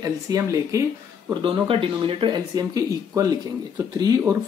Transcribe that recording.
LCM लेके और दोनों का डिनोमिनेटर एलसीएम के इक्वल लिखेंगे। तो 3 और